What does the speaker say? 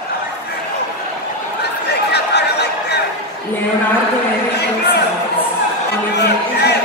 Leonardo Henrique Gonçalves, Olivier.